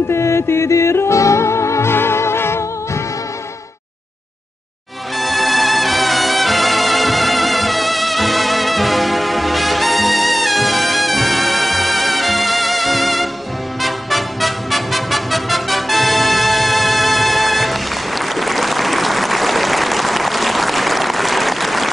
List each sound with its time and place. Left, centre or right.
0.1 s music: left
5.2 s music: centre